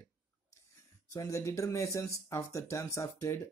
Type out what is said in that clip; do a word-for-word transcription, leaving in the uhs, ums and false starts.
So and the determinations of the terms of trade.